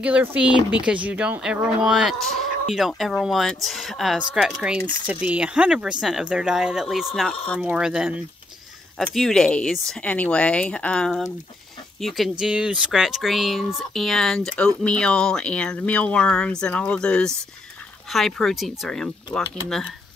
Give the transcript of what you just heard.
Regular feed, because you don't ever want scratch grains to be 100% of their diet, at least not for more than a few days anyway. You can do scratch grains and oatmeal and mealworms and all of those high protein. Sorry, I'm blocking the